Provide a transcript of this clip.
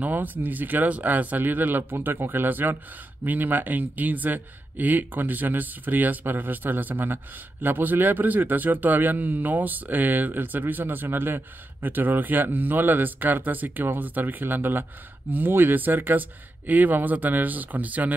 No vamos ni siquiera a salir del punto de congelación, mínima en 15 y condiciones frías para el resto de la semana. La posibilidad de precipitación todavía no, el Servicio Nacional de Meteorología no la descarta, así que vamos a estar vigilándola muy de cerca y vamos a tener esas condiciones.